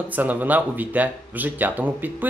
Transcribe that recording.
Ця новина увійде в життя. Тому підписуйтесь.